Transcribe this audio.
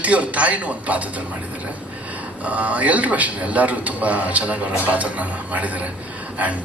ಅವ್ರ ತಾಯಿನೂ ಒಂದು ಪಾತ್ರದಲ್ಲಿ ಮಾಡಿದ್ದಾರೆ. ಎಲ್ಲರೂ ಅಷ್ಟೇ, ಎಲ್ಲರೂ ತುಂಬ ಚೆನ್ನಾಗಿ ಅವರ ಪಾತ್ರನ ಮಾಡಿದ್ದಾರೆ. ಆ್ಯಂಡ್.